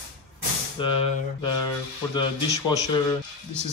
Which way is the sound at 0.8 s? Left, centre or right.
Centre.